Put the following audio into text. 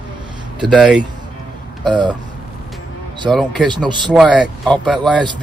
Today, so I don't catch no slack off that last